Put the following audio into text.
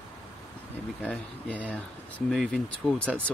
There we go. Yeah, it's moving towards that sort